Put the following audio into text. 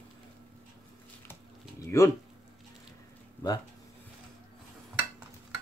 Yun. Ba?